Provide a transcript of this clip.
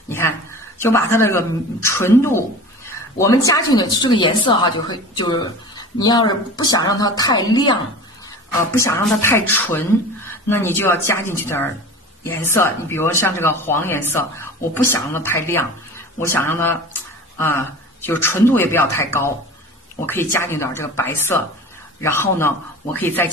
你看，就把它这个纯度，我们加进去这个颜色哈，就是你要是不想让它太亮啊，不想让它太纯，那你就要加进去点儿颜色。你比如像这个黄颜色，我不想让它太亮，我想让它啊，就纯度也不要太高，我可以加进点这个白色，然后呢，我可以再。